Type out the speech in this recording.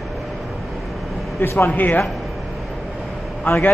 This one here, and again.